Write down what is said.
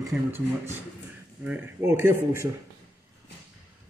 Camera too much. All right. Well, careful, Usha.